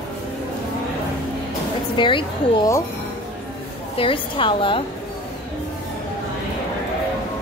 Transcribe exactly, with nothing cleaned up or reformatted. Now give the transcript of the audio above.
It's very cool. There's Tala.